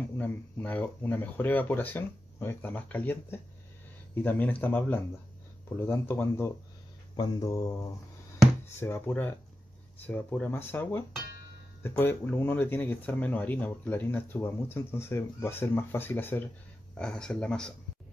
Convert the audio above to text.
Una mejor evaporación, ¿no? Está más caliente y también está más blanda. Por lo tanto, cuando se evapora más agua, después uno le tiene que echar menos harina, porque la harina estuvo mucho, entonces va a ser más fácil hacer la masa.